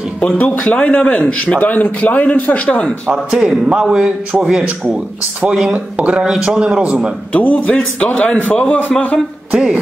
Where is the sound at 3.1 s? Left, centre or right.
Centre.